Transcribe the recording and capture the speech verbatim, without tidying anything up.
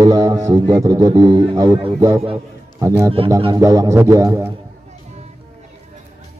Bola sehingga terjadi out gawang, hanya tendangan gawang saja.